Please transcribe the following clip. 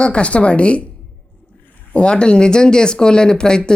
కష్టపడి వాటిని నిజం చేసుకోవాలని ప్రయత్నం.